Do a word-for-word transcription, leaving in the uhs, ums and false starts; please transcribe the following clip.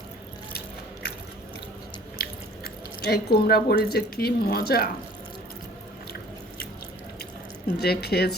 এই কুমড়া বড়ি যে কি মজা, যে খেয়েছে।